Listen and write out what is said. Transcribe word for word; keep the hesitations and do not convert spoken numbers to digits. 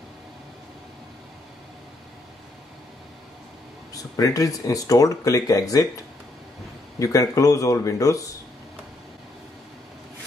So printer is installed, click exit. You can close all windows.